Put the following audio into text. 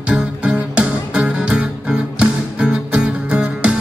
(no speech)